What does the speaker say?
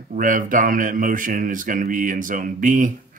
Rev dominant motion is going to be in zone B.